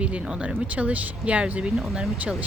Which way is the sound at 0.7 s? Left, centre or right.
Right.